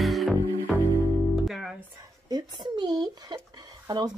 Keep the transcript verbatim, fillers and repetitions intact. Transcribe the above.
Guys, it's me. I know it's